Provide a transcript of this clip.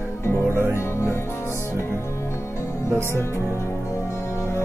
もらい泣きする情け。